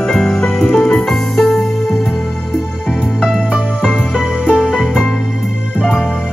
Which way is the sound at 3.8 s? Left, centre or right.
Centre.